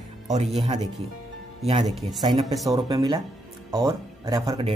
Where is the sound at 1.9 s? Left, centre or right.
Centre.